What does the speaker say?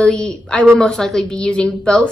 I will most likely be using both.